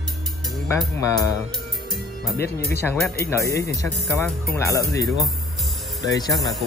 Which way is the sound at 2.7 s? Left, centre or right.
Centre.